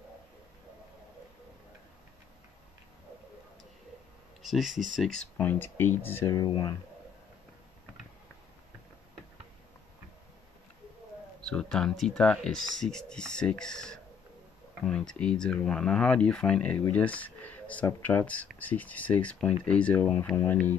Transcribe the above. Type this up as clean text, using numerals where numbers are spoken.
66.801. So tan theta is 66.801. Now how do you find x? We just subtract 66.801 from 180.